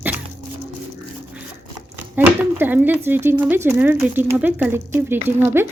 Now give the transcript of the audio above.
একদম timeless reading হবে, general reading হবে, কালেকটিভ রিডিং হবে।